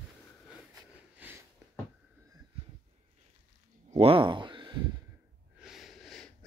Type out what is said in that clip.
Wow.